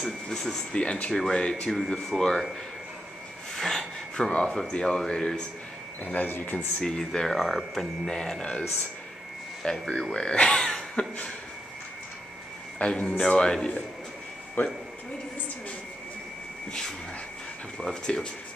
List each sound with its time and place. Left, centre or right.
0.3 s speech: centre
1.7 s speech: centre
3.5 s snort: centre
4.3 s speech: centre
6.0 s speech: left
6.8 s speech: centre
8.1 s speech: centre
9.6 s speech: centre
10.1 s speech: centre
12.7 s speech: left
14.6 s speech: left
17.7 s speech: centre